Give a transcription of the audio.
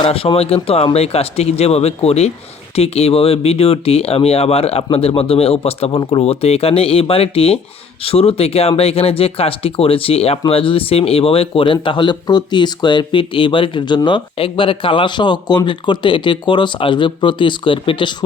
করার সময় কিন্তু আমরা এই কাজটি যেভাবে করি ঠিক এইভাবে ভিডিওটি আমি আবার আপনাদের মাধ্যমে উপস্থাপন করব। তো এখানে এই বাড়িটি শুরু থেকে আমরা এখানে যে কাজটি করেছি, আপনারা যদি সেম এইভাবে করেন তাহলে প্রতি স্কোয়ার ফিট এই বাড়িটির জন্য একবারে কালার সহ কমপ্লিট করতে এটির খরচ আসবে প্রতি স্কোয়ার ফিটে।